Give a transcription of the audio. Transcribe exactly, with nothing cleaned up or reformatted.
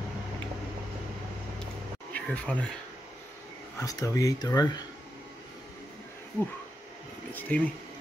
Cheerio whānau. After we eat the roe. Ooh, a bit steamy.